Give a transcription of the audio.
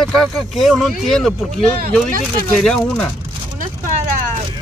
Caja qué? No entiendo, porque yo dije que quería una. Unas para.